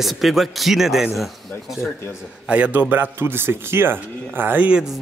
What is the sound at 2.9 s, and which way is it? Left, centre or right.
Speech, right.